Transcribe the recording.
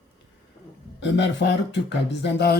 Ömer Faruk Türkkal bizden daha